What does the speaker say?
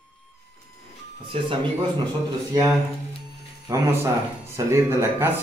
Así es, amigos, nosotros ya vamos a salir de la casa.